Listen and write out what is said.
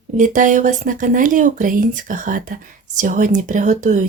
Вітаю вас на каналі Українська хата. Сьогодні приготую